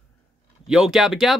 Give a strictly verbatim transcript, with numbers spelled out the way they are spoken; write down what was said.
Yo, Gabba Gabba.